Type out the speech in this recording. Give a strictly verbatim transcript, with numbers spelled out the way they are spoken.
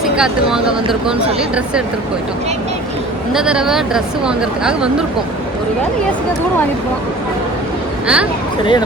காற்று வாங்க வந்திருக்கோம்னு சொல்லி ட்ரெஸ் எடுத்துகிட்டு போயிட்டோம். இந்த தடவை ட்ரெஸ்ஸு வாங்குறதுக்காக வந்திருக்கோம். ஒரு வேளை ஏசி காற்று கூட வாங்கிட்டு போகலாம். ஆ. சரி.